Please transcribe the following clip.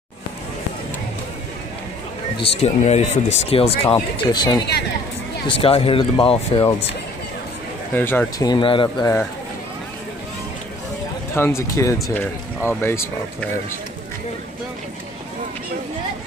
Just getting ready for the skills competition. Just got here to the ball fields. There's our team right up there. Tons of kids here, all baseball players.